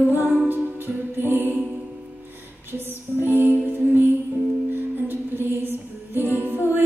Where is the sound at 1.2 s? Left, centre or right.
Right.